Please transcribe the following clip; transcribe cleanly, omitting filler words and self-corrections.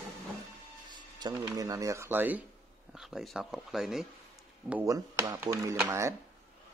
អញ្ចឹងវាមានអានេះខ្លីសោគ្រាប់ខ្លីនេះ4បាទ4មីលីម៉ែត្រ។